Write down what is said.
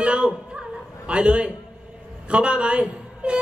เรา ไปเลย เข้าบ้านไป